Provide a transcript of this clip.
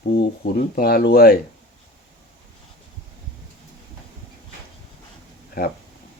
ปู่ขุนพารวย ครับ